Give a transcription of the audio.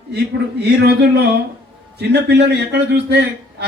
ఇప్పుడు ఈ రోజుల్లో చిన్న పిల్లలు ఎక్కడ చూస్తే.